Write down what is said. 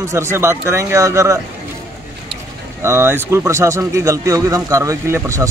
हम सर से बात करेंगे, अगर स्कूल प्रशासन की गलती होगी तो हम कार्रवाई के लिए प्रशासन।